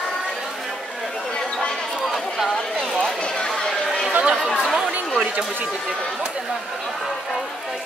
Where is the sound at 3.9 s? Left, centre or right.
Centre.